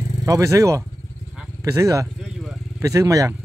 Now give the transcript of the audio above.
เราไปซื้อบ่ ไปซื้อเหรอ ซื้ออยู่อะ ไปซื้อมายัง